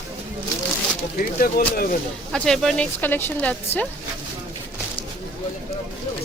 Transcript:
ফ্রিতে বললে হবে না। আচ্ছা, এরপর নেক্সট কালেকশন যাচ্ছে।